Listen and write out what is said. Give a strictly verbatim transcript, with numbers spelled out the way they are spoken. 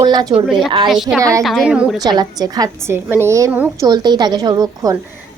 দোলনা চড়বে। আর এখানে আরেকজন মুখ চালাচ্ছে, খাচ্ছে, মানে এ মুখ চলতেই থাকে সর্বক্ষণ।